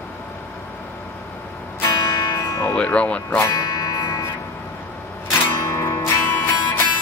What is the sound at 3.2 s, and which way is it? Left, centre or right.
Speech, left.